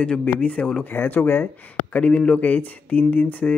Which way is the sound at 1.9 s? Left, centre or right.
Left.